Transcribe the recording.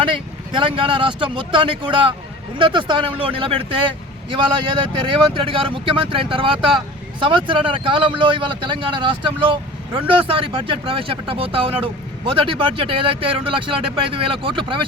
కానీ తెలంగాణ రాష్ట్రం మొత్తాన్ని కూడా ఉన్నత స్థానంలో నిలబెడితే ఇవాళ ఏదైతే రేవంత్ రెడ్డి గారు ముఖ్యమంత్రి అయిన తర్వాత సంవత్సరన్నర కాలంలో ఇవాళ తెలంగాణ రాష్ట్రంలో రెండోసారి బడ్జెట్ ప్రవేశపెట్టబోతా ఉన్నాడు. మొదటి బడ్జెట్ ఏదైతే 2,75,000 కోట్లు.